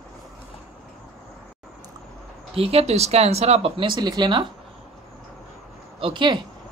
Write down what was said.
ठीक है, तो इसका आंसर आप अपने से लिख लेना। ओके।